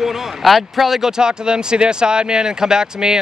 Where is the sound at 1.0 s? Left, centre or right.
Right.